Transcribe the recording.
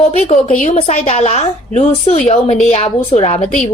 ကိုဗစ်ကိုဂရုမစိုက်တာလားလူစုရုံးမနေရဘူးဆိုတာမသိ။